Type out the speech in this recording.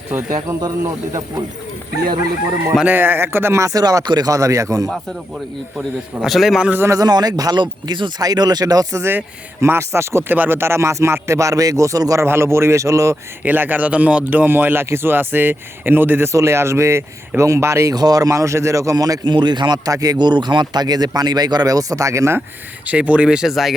তো এখন ধরেন নদীটা ক্লিয়ার হলে পরে মানে এক কথা মাছেরও আবাদ করে খাওয়া যাবে এখন। মাছের উপর পরিবেশ করা। আসলে মানুষজনের জন্য অনেক ভালো কিছু সাইড হলো, সেটা হচ্ছে যে মাছ চাষ করতে পারবে তারা, মাছ মারতে পারবে, গোসল করার ভালো পরিবেশ হলো, এলাকার যত নর্দমা ময়লা কিছু আছে এ নদীতে চলে আসবে। এবং বাড়ি ঘর মানুষের যেরকম অনেক মুরগির খামার থাকে, গরুর খামার থাকে, যে পানি বাই করার ব্যবস্থা থাকে না, সেই পরিবেশের জায়গা।